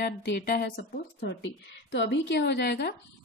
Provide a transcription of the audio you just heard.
Data है suppose 30, तो अभी क्या हो जाएगा?